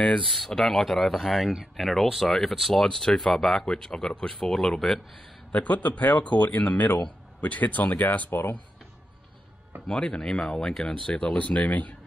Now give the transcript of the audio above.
Is I don't like that overhang, and it also, if it slides too far back, which I've got to push forward a little bit, they put the power cord in the middle, which hits on the gas bottle. I might even email Lincoln and see if they'll listen to me.